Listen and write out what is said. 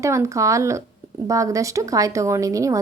ಒಂದು ಕಾಲು ಭಾಗದಷ್ಟು ಕಾಯಿ ತೊಗೊಂಡಿದ್ದೀನಿ.